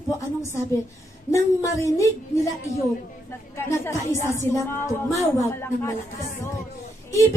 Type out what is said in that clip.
Po, anong sabi? Nang marinig nila iyon, nagkaisa silang tumawag ng malakas sa Ibig